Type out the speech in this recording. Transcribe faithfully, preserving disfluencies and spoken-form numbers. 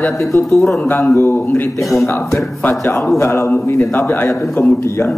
Ayat itu turun kanggo ngritik wong kafir, faja'aluha 'alal mukminin, tapi ayat itu kemudian.